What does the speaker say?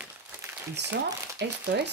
Y esto es